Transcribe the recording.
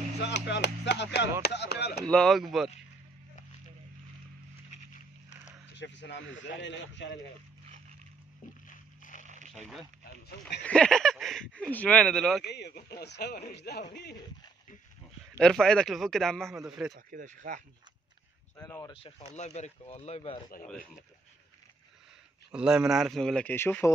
سقف يلا، سقف يلا، سقف يلا. الله أكبر. شايف لسانه عامل إزاي؟ مش هيجي. اشمعنى دلوقتي؟ مش دعوه بيه. ارفع إيدك لفوق كده يا عم أحمد وافردها. كده يا شيخ أحمد. الله ينور يا شيخ، والله يبارك، والله يبارك. الله يبارك. والله ما أنا عارف نقول لك إيه. شوف هو.